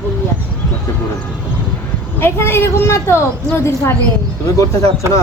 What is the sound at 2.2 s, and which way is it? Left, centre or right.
A woman's voice, left.